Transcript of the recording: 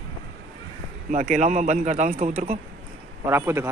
मैं अकेला हूँ, मैं बंद करता हूँ इस कबूतर को और आपको दिखा।